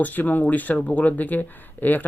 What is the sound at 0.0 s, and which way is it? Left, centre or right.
Speech, left.